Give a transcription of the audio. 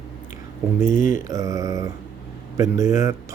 องค์นี้ เป็นเนื้อ